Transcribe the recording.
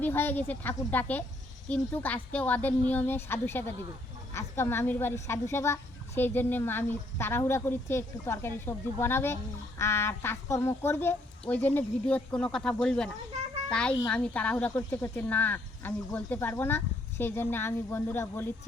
হয়ে গেছে ঠাকুর ডাকে, কিন্তু আজকে ওদের নিয়মে সাধু সেবা দিবে। আজকে মামির বাড়ির সাধু সেবা, সেই জন্যে মামি তাড়াহুড়া করছে, একটু তরকারি সবজি বানাবে আর কাজকর্ম করবে, ওই জন্য ভিডিওত কোনো কথা বলবে না। তাই মামি তাড়াহুড়া করছে, করছে না আমি বলতে পারবো না, সেই জন্য আমি বন্ধুরা বলেছি।